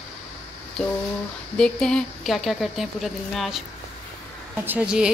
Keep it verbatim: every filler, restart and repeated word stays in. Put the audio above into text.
तो देखते हैं क्या क्या करते हैं पूरा दिन में आज। अच्छा जी।